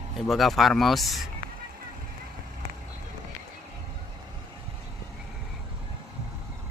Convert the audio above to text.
हे बघा form house.